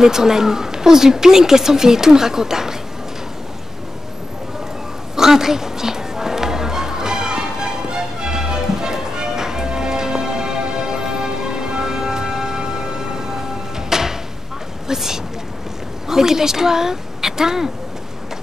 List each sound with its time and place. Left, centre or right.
0.0 s speech: centre
5.1 s music: centre
14.9 s speech: centre